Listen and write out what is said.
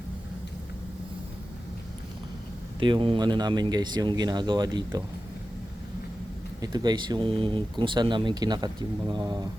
Ito yung ano namin guys, yung ginagawa dito. Ito guys yung kung saan namin kinakat yung mga